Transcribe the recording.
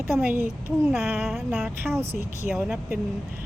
ก็มีทุ่งนานาข้าวสีเขียวนะเป็น